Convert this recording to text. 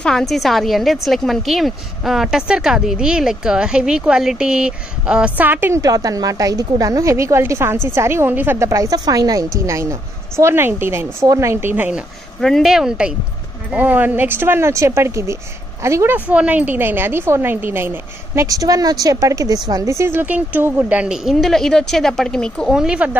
Fancy sorry అండి. It's like మనకి టస్సర్ కాదు ఇది, like heavy quality satin cloth అనమాట. ఇది కూడాను heavy quality fancy saree, only for the price of 599, 499, 499 రెండే ఉంటాయి. నెక్స్ట్ వన్ వచ్చేప్పటికి ఇది, అది కూడా 499, అది 499. నెక్స్ట్ వన్ వచ్చేప్పటికి this one, this is looking too good అండి. ఇందులో ఇది వచ్చేటప్పటికి మీకు only for the